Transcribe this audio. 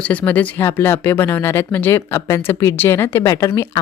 प्रोसेसमध्येच हे आपलं अप्पे बनवणार आहेत. म्हणजे अप्प्यांचं पीठ जे आहे ना ते बॅटर मी.